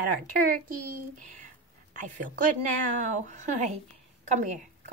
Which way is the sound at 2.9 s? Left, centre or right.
Right.